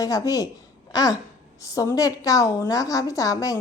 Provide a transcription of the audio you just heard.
ค่ะพี่อ่ะสมเด็จเก่านะคะพี่จ๋าแบ่ง